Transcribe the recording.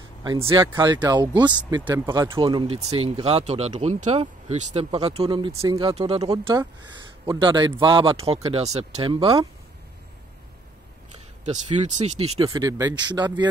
Ein sehr kalter August mit Temperaturen um die 10 Grad oder drunter, Höchsttemperaturen um die 10 Grad oder drunter. Und dann ein warmer, trockener September. Das fühlt sich nicht nur für den Menschen an wie